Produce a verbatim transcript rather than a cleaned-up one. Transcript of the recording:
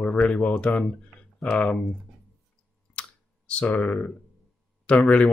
Were really well done. Um, so don't really